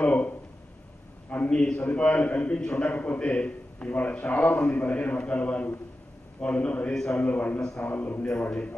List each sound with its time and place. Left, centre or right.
0.0 s a sound: left
1.3 s a man's voice: left
6.9 s a man's voice: centre
7.2 s a man's voice: left